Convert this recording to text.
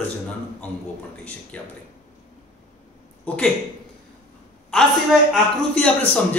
પ્રજનન અંગો પણ કહી શકીએ આપણે. ઓકે, આ સિવાય આકૃતિ આપણે સમજ્યા.